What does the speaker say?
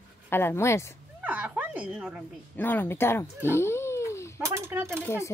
Al almuerzo. No, a Juan no lo invitaron. ¿No lo invitaron? No. ¿A Juan que no te invitaron?